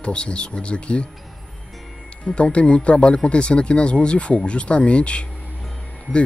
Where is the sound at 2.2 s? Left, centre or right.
Left.